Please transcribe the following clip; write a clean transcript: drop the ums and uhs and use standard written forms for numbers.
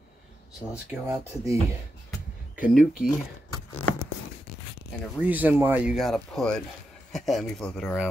So let's go out to the Canuki. And the reason why you gotta put, let me flip it around.